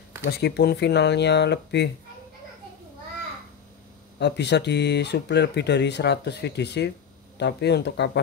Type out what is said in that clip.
Meskipun finalnya lebih bisa disuplai lebih dari 100 VDC, tapi untuk